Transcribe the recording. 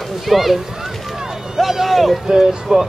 From Scotland in the third spot.